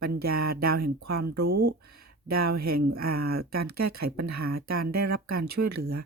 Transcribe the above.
ปัญญา ดาวแห่งความรู้ ดาวแห่ง การแก้ไขปัญหาการได้รับการช่วยเหลือ